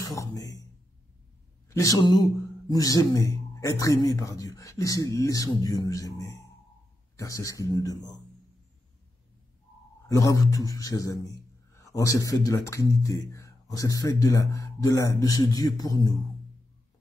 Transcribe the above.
Former. Laissons-nous nous aimer, être aimés par Dieu. Laissons Dieu nous aimer, car c'est ce qu'il nous demande. Alors à vous tous, chers amis, en cette fête de la Trinité, en cette fête de ce Dieu pour nous,